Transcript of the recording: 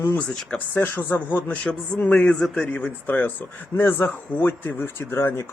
Музичка, все, що завгодно, щоб знизити рівень стресу. Не заходьте ви в ті драні.